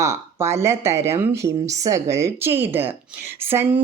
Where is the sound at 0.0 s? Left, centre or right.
Centre.